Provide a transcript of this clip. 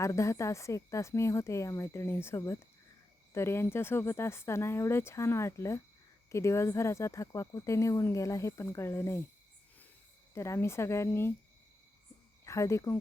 अर्धा तास एक तास मी होते या मैत्रिणींसोबत. तर यांच्यासोबत असताना एवढं छान वाटलं की दिवसभराचा थकवा कुठे निघून गेला हे पण कळलं नाही. तर आम्ही सगळ्यांनी हळदी कुंकू.